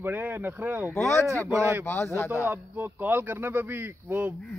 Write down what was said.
बड़े नखरे हो गए बहुत ही, बहुत वो तो अब कॉल करने पे भी वो।